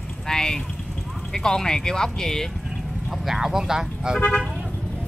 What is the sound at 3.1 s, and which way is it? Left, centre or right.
Speech, centre.